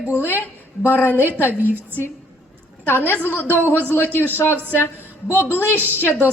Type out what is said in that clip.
Були барани та вівці. Та не довго злотішався, бо ближче до